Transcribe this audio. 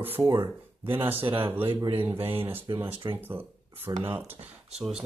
4. Then I said, I have labored in vain. I spent my strength for naught. So it's